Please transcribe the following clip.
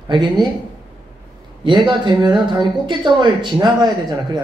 알겠니? 얘가 되면은 당연히 꼭지점을 지나가야 되잖아. 그래야.